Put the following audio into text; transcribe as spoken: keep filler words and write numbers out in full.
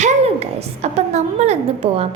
Hello guys, അപ്പം നമ്മളിന്ന് പോകാൻ.